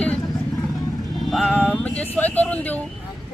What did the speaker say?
म्हणजे सोय करून देऊ.